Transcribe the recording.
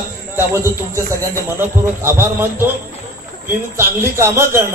त्याबद्दल तुमचे सगळ्यांचे मनपूर्वक आभार मानतो की मी चांगली कामं करणार.